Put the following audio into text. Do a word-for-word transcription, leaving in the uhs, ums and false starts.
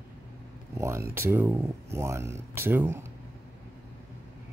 One, two, one, two.